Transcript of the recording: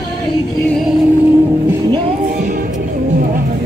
Like you, no one.